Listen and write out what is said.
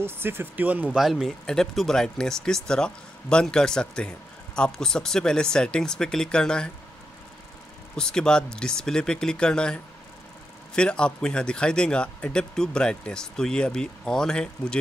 C51 mobile में adaptive brightness किस तरह बंद कर सकते हैं। आपको सबसे पहले सेटिंग्स पे क्लिक करना है, उसके बाद डिस्प्ले पे क्लिक करना है, फिर आपको यहाँ दिखाई देगा एडेप्टिव ब्राइटनेस। तो ये अभी ऑन है, मुझे।